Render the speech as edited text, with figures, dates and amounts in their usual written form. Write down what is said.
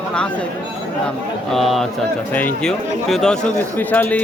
আছে দাম। আচ্ছা আচ্ছা, thank you. প্রিয় দর্শক, স্পেশালি।